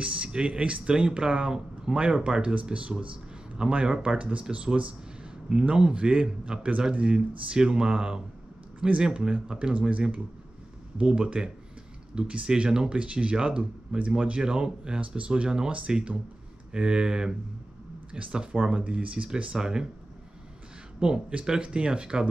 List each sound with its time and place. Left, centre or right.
0.0 s a man's voice: right
5.5 s a man's voice: right
12.9 s speech: right
13.6 s speech: right
14.2 s a man's voice: right
15.9 s a man's voice: centre
19.5 s a man's voice: centre
21.0 s a man's voice: right